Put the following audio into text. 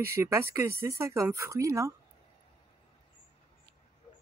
Je sais pas ce que c'est ça comme fruit là.